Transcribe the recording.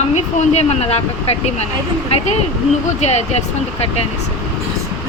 Mummy phone చేయమన్నది అక్కకి కట్టిమని, అయితే నువ్వు జస్వంత్ కట్టే అనేసి.